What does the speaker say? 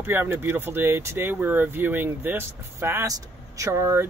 Hope you're having a beautiful day. Today we're reviewing this FastCharge